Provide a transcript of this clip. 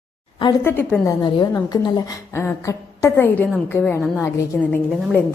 അടുത്ത ടിപ്പ് എന്താണെന്നറിയോ? നമുക്ക് നല്ല കട്ട തൈര് നമുക്ക് വേണമെന്ന് ആഗ്രഹിക്കുന്നുണ്ടെങ്കിൽ നമ്മൾ എന്ത്